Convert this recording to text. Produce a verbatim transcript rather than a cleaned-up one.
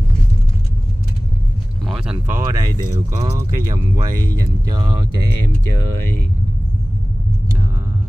Mỗi thành phố ở đây đều có cái vòng quay dành cho trẻ em chơi. Đó.